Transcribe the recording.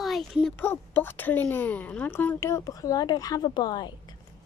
Bike and they put a bottle in it, and I can't do it because I don't have a bike.